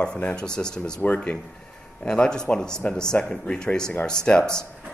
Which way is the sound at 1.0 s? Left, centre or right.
Left.